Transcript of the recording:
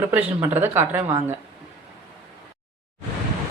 Preparation பண்ணுறதை காட்டுறேன் வாங்க.